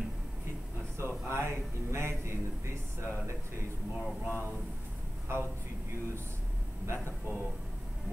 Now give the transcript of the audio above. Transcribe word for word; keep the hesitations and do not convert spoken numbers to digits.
Uh, So I imagine this uh, lecture is more around how to use metaphor.